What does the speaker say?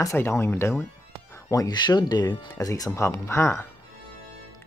I say don't even do it. What you should do is eat some pumpkin pie.